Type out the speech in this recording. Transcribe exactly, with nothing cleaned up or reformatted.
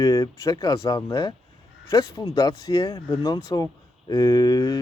Przekazane przez fundację będącą